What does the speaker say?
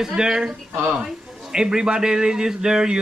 There. Oh. Everybody ladies there. You.